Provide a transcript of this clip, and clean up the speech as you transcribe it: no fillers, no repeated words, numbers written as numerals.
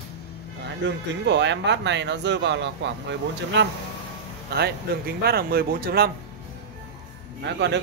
Đấy, đường kính của em bát này nó rơi vào là khoảng 14.5. Đấy, đường kính bát là 14.5. Đấy, còn nếu